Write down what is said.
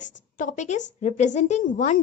Next topic is representing one.